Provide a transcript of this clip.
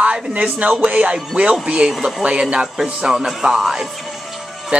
And there's no way I will be able to play enough Persona 5.